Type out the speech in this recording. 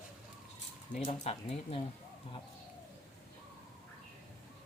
นี่ต้องตัดนิดนึงนะครับ